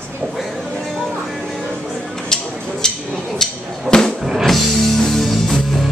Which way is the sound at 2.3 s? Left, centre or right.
Centre.